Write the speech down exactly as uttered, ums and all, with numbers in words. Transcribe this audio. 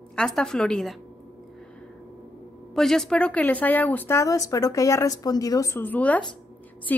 Hasta Florida. Pues yo espero que les haya gustado, espero que haya respondido sus dudas. Si